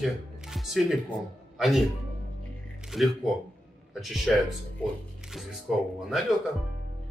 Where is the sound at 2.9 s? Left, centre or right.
Centre.